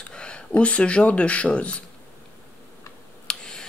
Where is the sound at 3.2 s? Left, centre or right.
Centre.